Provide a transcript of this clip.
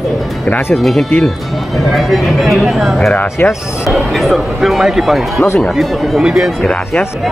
Gracias, muy gentil. Gracias. Listo, no tengo más equipaje. No, señor. Listo, que esté muy bien. Gracias.